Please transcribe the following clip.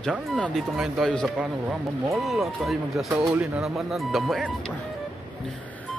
Diyan, nandito ngayon tayo sa Panorama Mall at tayo magsasauli na naman ng damit.